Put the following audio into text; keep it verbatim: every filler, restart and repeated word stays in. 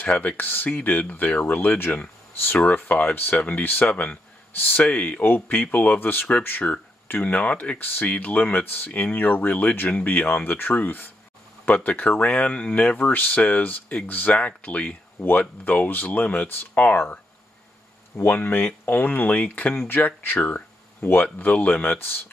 Have exceeded their religion. Surah five seventy-seven. Say, O people of the Scripture, do not exceed limits in your religion beyond the truth. But the Quran never says exactly what those limits are. One may only conjecture what the limits